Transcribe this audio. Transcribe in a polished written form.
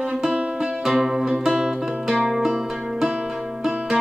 (no speech)